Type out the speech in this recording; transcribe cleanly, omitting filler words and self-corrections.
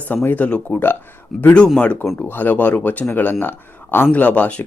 ಸಮಯದಲ್ಲೂ ಕೂಡ ಬಿಡುವು ಮಾಡಿಕೊಂಡು ಹಲವಾರು ವಚನಗಳನ್ನು ಆಂಗ್ಲ ಭಾಷೆ.